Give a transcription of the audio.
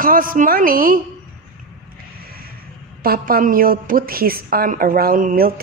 Costs money. Papa Mule put his arm around.